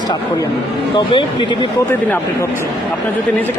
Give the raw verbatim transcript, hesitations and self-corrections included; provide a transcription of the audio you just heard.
Start করি আমি। তবে পৃথিবী প্রতিদিন আপডেট হচ্ছে। আপনি যদি নিজেকে